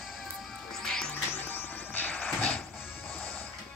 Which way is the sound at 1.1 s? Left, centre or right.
Left.